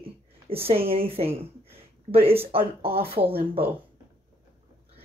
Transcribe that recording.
is saying anything, but it's an awful limbo.